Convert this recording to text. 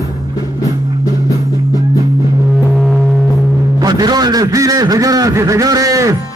Continúa el desfile, señoras y señores.